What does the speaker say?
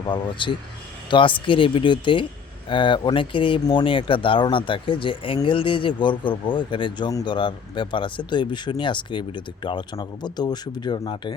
ভালো আছি। তো আজকের এই ভিডিওতে অনেকেরই মনে একটা ধারণা থাকে যে অ্যাঙ্গেল দিয়ে যে গড় করব এখানে জং ধরার ব্যাপার আছে। তো এই বিষয় নিয়ে আজকের এই ভিডিওতে একটু আলোচনা করব। তো অবশ্যই ভিডিও না টেনে।